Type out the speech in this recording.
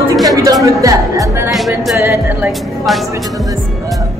Something can be done with that. And then I went ahead and like participated in this.